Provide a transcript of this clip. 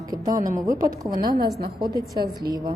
В даному випадку вона у нас знаходиться зліва.